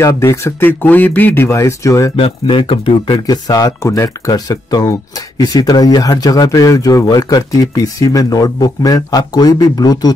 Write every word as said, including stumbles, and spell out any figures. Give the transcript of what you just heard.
आप देख सकते हैं कोई भी डिवाइस जो है मैं अपने कंप्यूटर के साथ कनेक्ट कर सकता हूँ। इसी तरह ये हर जगह पे जो वर्क करती है, पीसी में, नोटबुक में, आप कोई भी ब्लूटूथ।